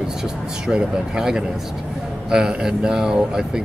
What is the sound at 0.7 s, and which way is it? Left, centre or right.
Speech, centre.